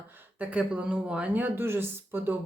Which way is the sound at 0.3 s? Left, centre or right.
Centre.